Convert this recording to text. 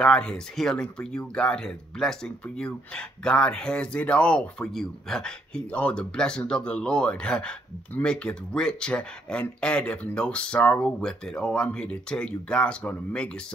God has healing for you. God has blessing for you. God has it all for you. All the blessings of the Lord maketh rich and addeth no sorrow with it. Oh, I'm here to tell you, God's going to make it so.